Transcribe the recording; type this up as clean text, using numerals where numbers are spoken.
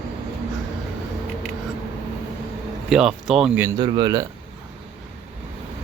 Bir hafta 10 gündür böyle.